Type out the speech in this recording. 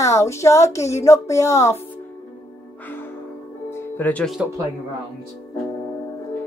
Ow, Sharky, you knocked me off. But I just stop playing around.